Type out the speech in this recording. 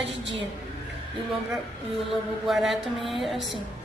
De dia. E o lobo-guará também é assim.